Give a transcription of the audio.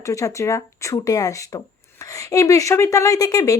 ছাত্রছাত্রীরা ছুটে আসতো। এই বিশ্ববিদ্যালয় থেকে।